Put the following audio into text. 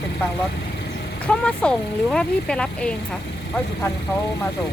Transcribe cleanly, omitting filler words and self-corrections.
เป็นบางล็อต เขามาส่งหรือว่าพี่ไปรับเองคะ อ้อยสุพรรณเขามาส่ง